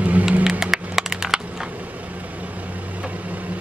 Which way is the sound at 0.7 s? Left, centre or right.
Centre.